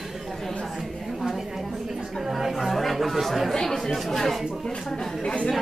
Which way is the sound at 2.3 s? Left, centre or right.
Centre.